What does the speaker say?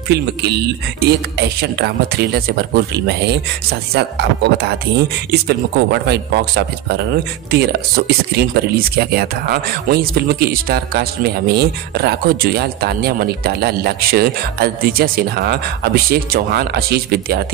Film किल एक action drama thriller से भरपूर फिल्म है। साथ ही साथ आपको बता दें इस फिल्म को world wide box office पर 1300 स्क्रीन पर रिलीज किया गया था। वहीं इस फिल्म की स्टार कास्ट में हमें राघव जुयाल, तान्या मनिकटाला, लक्ष्य, अदित्य सिन्हा, अभिषेक चौहान, आशीष विद्यार्थी।